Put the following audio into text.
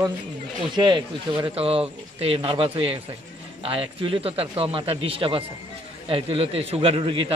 কইছে, কইছে পরে তো তে নার্ভাস হয়ে গেছে। আর অ্যাকচুয়ালি তো তার তো মাথা ডিস্টার্ব আছে, অ্যাকচুয়ালি তো সুগার রুগী।